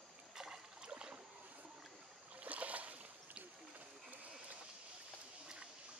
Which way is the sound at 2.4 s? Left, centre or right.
Right.